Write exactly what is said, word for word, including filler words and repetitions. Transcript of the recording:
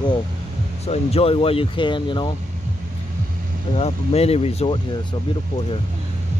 Go. So enjoy while you can, you know. We have many resort here, so beautiful here.